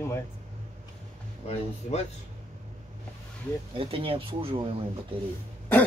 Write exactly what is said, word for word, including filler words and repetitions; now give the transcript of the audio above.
Снимается. А не снимается? Нет. Это необслуживаемые батареи.